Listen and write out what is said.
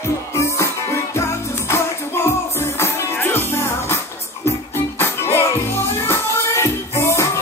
We got just what you want, say what you do now. What are you waiting for?